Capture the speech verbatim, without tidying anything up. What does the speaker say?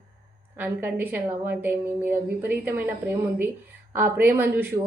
Uncondition love అంటే మీ మీద విపరీతమైన ప్రేమ ఉంది. ఆ ప్రేమను చూసి.